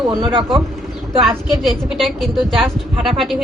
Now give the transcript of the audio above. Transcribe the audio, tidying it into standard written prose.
অন্যরকম। তো আজকের রেসিপিটা কিন্তু জাস্ট ফাটাফাটি।